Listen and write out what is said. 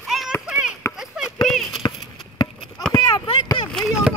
Hey, let's play peek. Okay, I bet the video's.